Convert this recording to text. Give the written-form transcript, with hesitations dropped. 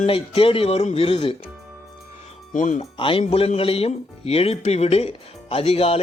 உன்னை தேடி வரும் விருது. உன் ஐம்புலன்களையும் எழுப்பிவிடு அதிகாலை.